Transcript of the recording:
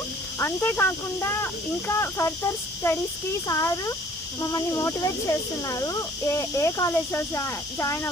అంతేకాకుండా ఇంకా further స్టడీస్కి sir మమ్మల్ని మోటివేట్ చేస్తున్నారు. ఏ ఏ కాలేజ్లో జాయిన్.